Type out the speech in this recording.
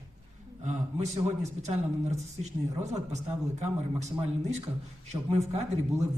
Ми сьогодні спеціально на нарцисичний розлад поставили камери максимально низько, щоб ми в кадрі були.